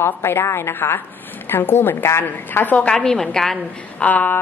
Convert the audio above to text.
Off ไปได้นะคะ ทั้งคู่เหมือนกัน Touch Focus มีเหมือนกัน